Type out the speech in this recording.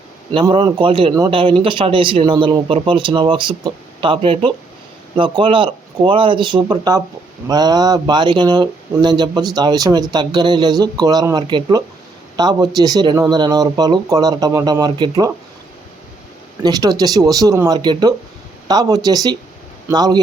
Number 1 quality 150 ఇంకా start చేసి 230 రూపాయలు చిన్న box top rate. ఇంకా కోలార్ అయితే సూపర్ టాప్ బాగా భారీగానే ఉందని చెప్పొచ్చు. ఆ విషయం అయితే తగ్గనే లేదు. కోలార్ మార్కెట్లో టాప్ వచ్చేసి 280 రూపాయలు కోలార్ టమాటా మార్కెట్లో. నెక్స్ట్ వచ్చేసి హొసూరు మార్కెట్ టాప్ వచ్చేసి నాలుగు.